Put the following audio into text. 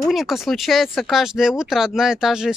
Уника случается каждое утро одна и та же.